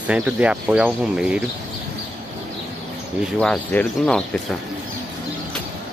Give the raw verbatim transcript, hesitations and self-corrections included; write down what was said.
Centro de Apoio ao Romeiro, em Juazeiro do Norte, pessoal.